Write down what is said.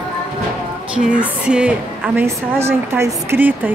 Que se a mensagem está escrita.